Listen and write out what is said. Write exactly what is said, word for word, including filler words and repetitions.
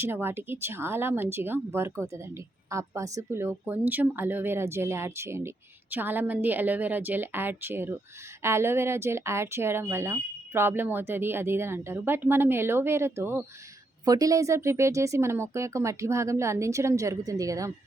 వాటికి చాలా మంచిగా వర్క్ అవుతుందండి. ఆ పసుపులో కొంచెం aloe vera gel add చేయండి. చాలామంది aloe vera gel add చేయరు. Aloe vera gel add చేయడం వల్ల ప్రాబ్లం అవుతుంది అది ఇది అని అంటారు. బట్ మనం అలోవెరాతో ఫర్టిలైజర్ ప్రిపేర్ చేసి మన మొక్క యొక్క మట్టి భాగంలో అందించడం జరుగుతుంది కదా.